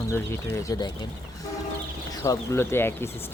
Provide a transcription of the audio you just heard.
সুন্দর হিট হয়েছে দেখেন, সবগুলোতে একই সিস্টেম।